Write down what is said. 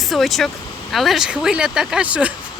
Пісочок, але ж хвиля така, що.